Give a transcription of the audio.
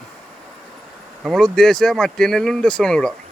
നമ്മൾ ഉദ്ദേശിച്ച മറ്റേനെല്ലാം രസമാണ് ഇവിടെ.